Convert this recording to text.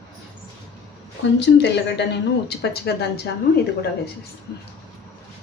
కొంచెం తెల్లగడ్డ నేను ఉచ్చిపచ్చిగా దంచాను, ఇది కూడా వేసేస్తున్నాను.